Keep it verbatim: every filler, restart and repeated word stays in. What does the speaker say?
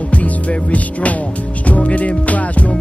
Peace very strong, stronger than pride, stronger.